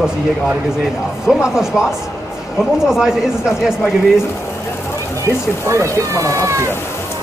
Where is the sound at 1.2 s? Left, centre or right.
Centre.